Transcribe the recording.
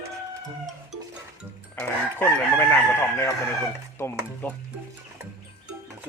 อันนั้นคนเลยมันไม่น้ำกระท่อมเลยครับตอนนี้คุณต้มต้ม